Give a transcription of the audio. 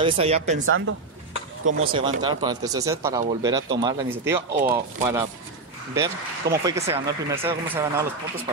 Cabeza ya pensando cómo se va a entrar para el tercer set para volver a tomar la iniciativa o para ver cómo fue que se ganó el primer set, cómo se han ganado los puntos.